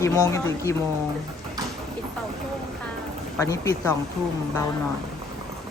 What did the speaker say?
กี่โมงจนถึงกี่โมง ปิด2 ทุ่มค่ะ วันนี้ปิด2 ทุ่มเบาหน่อย